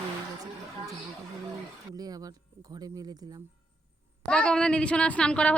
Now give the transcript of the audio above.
হয়ে গেছে। তারপর জামা কাপড়গুলো তুলে আবার ঘরে মেলে দিলাম। দেখো আমাদের নিধি সোনা স্নান করা।